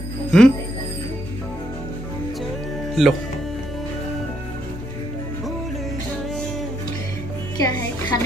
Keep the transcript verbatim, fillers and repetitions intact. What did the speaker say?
हम्म लो। क्या है खाने?